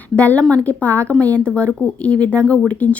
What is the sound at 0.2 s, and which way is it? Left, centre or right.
Speech, left.